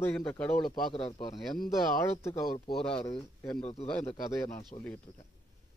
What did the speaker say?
கடவுளை பார்க்குறாரு பாருங்க, எந்த ஆழத்துக்கு அவர் போகிறாரு என்றது தான் இந்த கதையை நான் சொல்லிக்கிட்டு இருக்கேன்.